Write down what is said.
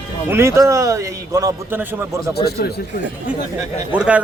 উনি তো এই গণ অভ্যুত্থানের সময় বোরকা পরেছিল, বোরকা।